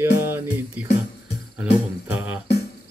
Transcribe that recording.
A ni tih kha a lo awm ta a.